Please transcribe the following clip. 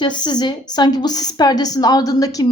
Sizi sanki bu sis perdesinin ardındaki.